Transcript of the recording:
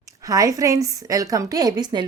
Hi friends, welcome to AB's.